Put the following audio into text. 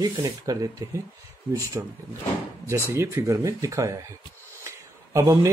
Connect कर देते हैं व्हीटस्टोन के अंदर, जैसे ये फिगर में दिखाया है। अब हमने